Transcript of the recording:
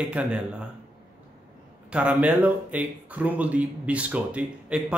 E cannella, caramello e crumble di biscotti e.